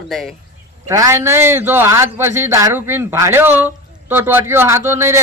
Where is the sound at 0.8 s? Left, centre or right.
Centre.